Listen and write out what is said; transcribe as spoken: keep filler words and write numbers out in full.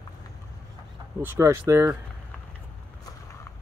Little scratch there.